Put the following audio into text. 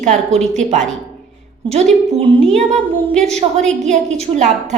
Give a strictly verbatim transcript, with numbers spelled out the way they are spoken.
করিতে পারি। যদি পূর্ণিয়া বা মুঙ্গের শহরে গিয়া কিছু লাভ।